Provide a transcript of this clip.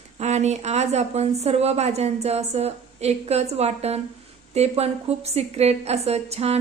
आणि आज आपण सर्व भाज्यांचं असं एकच वाटण, ते पण खूप सिक्रेट असं छान.